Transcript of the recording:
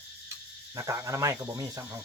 หน้ากากอนามัยก็บ่มีซ้ำเฮา